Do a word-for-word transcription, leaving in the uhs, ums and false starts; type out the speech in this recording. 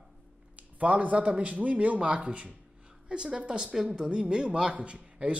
Fala exatamente do e-mail marketing. Aí você deve estar se perguntando, e-mail marketing? É isso.